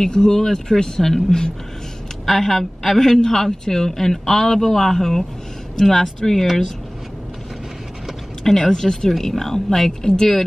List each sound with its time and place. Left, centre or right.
0.0 s a woman's voice: centre
8.5 s a woman's voice: centre